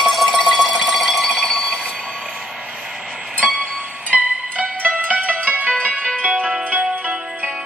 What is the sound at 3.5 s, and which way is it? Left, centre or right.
Music, right.